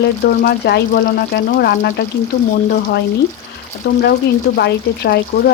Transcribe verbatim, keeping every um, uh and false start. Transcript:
দোরমা যাই বলো না কেন, রান্নাটা কিন্তু মন্দ হয়নি। তোমরাও কিন্তু বাড়িতে ট্রাই করো।